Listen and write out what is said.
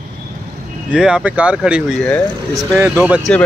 ये यहाँ पे कार खड़ी हुई है, इस पे दो बच्चे।